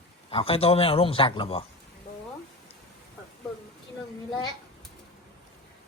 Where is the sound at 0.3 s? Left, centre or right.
Left.